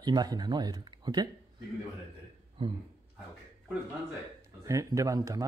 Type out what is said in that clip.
Imagina, ¿no? Él, ¿ok? Levanta. うん。はい、OK。これ万歳。 Levanta.